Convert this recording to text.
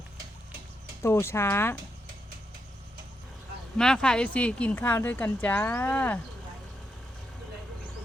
โตช้า มาค่ะ FC กินข้าวด้วยกันจ้า